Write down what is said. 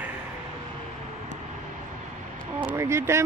Oh, we get them.